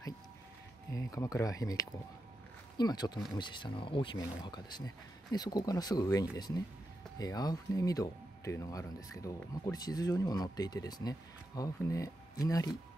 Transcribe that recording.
はい、鎌倉姫紀行。今ちょっとお見せしたのは大姫のお墓ですね。でそこからすぐ上にですね、青船御堂というのがあるんですけど、これ地図上にも載っていてですね、青船稲荷。